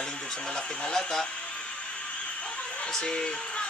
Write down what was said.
Galing dun sa malaki na lata. Kasi